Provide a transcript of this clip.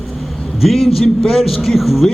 Він з імперських.